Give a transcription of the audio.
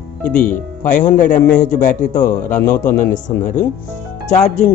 ఇది 500 mAh బ్యాటరీతో run అవుతుందని ఇస్తున్నారు. ఛార్జింగ్.